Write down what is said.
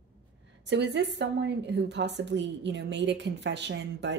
So is this someone who possibly, you know, made a confession, but